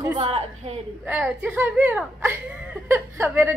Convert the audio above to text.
خبراء بحالي. تي خبيرة خبيرة.